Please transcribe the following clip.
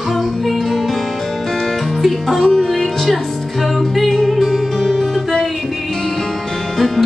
Hoping, the only just coping, the baby that.